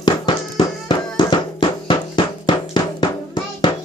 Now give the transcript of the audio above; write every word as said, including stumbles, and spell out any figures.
Fun. You may be.